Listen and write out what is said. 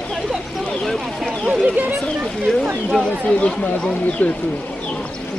اینجا واسه یه مردم رو.